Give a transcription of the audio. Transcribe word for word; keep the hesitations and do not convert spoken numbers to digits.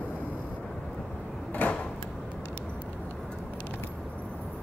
(no speech)